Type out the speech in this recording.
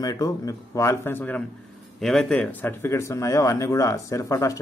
మీకు క్వాలిఫైయింగ్ సంబంధించిన ఏవైతే సర్టిఫికేట్స్ ఉన్నాయో అవన్నీ కూడా సెల్ఫ్ అటాస్టేషన్.